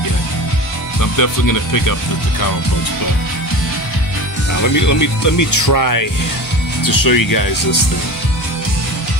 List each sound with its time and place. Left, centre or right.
1.0 s speech: left
4.7 s speech: left